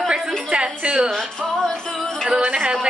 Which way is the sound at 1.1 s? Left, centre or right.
Centre.